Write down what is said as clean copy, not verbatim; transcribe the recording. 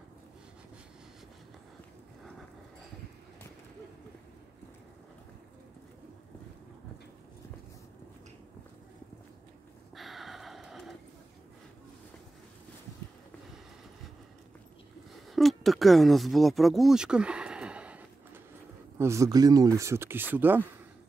Вот такая у нас была прогулочка. Заглянули все-таки сюда.